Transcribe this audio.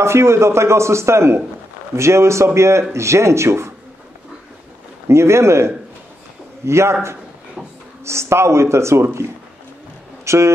Trafiły do tego systemu, wzięły sobie zięciów. Nie wiemy, jak stały te córki. Czy